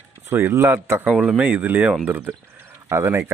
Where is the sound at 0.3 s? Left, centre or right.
Right.